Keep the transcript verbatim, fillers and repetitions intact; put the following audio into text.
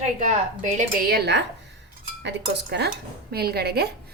ಈಗ ಬೇಳೆ ಬೇಯಲ್ಲ, ಅದಕ್ಕೋಸ್ಕರ ಮೇಲ್ಗಡೆಗೆ.